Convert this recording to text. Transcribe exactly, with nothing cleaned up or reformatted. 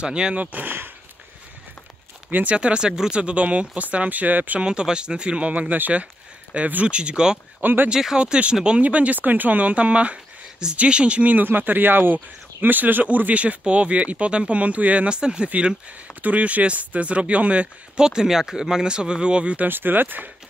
Nie no. Pff. Więc ja teraz, jak wrócę do domu, postaram się przemontować ten film o magnesie, wrzucić go. On będzie chaotyczny, bo on nie będzie skończony, on tam ma z dziesięć minut materiału. Myślę, że urwie się w połowie i potem pomontuję następny film, który już jest zrobiony po tym, jak magnesowy wyłowił ten sztylet.